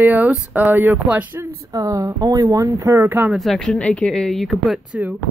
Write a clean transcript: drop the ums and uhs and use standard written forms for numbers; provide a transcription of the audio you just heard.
Videos, your questions, only one per comment section, aka you could put two.